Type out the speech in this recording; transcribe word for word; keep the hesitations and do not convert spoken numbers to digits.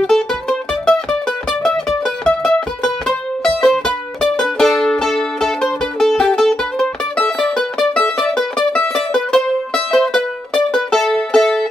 (no speech)